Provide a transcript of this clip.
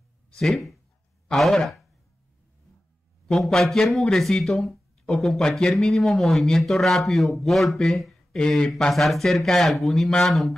¿Sí? Ahora, con cualquier mugrecito o con cualquier mínimo movimiento rápido, golpe, pasar cerca de algún imán, un